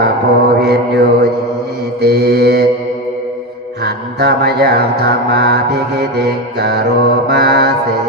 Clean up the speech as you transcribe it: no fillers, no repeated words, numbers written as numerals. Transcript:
Viññūhīti. Handa mayaṃ dhammābhigītiṃ karoma se.